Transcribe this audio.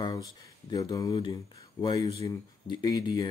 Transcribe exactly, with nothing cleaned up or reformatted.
Files they are downloading while using the A D M.